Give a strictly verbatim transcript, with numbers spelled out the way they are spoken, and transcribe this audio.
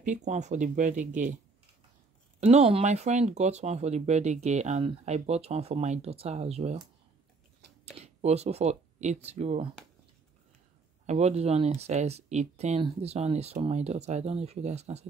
Pick one for the birthday girl. No, my friend got one for the birthday girl and I bought one for my daughter as well. It was also for eight euro. I bought this one in size eighteen. This one is for my daughter. I don't know if you guys can see.